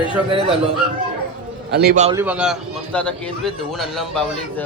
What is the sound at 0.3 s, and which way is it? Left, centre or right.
Speech, centre.